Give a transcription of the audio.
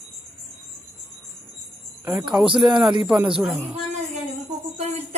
కౌసులే అని అలిగిపోయినా చూడ. అన్నది కానీ ఇంకో కుక్కను పిలిస్తే.